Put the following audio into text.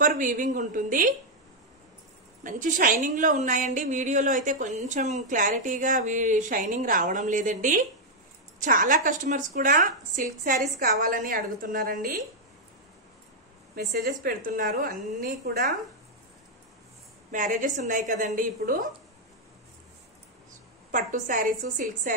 Super weaving ఉంటుంది. మంచి shining లో ఉన్నాయండి. వీడియోలో అయితే కొంచెం క్లారిటీగా షైనింగ్ రావడం లేదండి. చాలా కస్టమర్స్ కూడా సిల్క్ శారీస్ కావాలని అడుగుతున్నారండి, మెసేజెస్ పెడుతున్నారు. అన్నీ కూడా మ్యారేజెస్ ఉన్నాయి కదండి ఇప్పుడు, పట్టు శారీస్, సిల్క్ శారీస్.